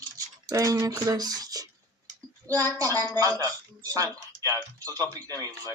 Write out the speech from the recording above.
Ben yine klasik. Dur hatta ben böyle Kanka sen ya çok çok beklemeyin bunları.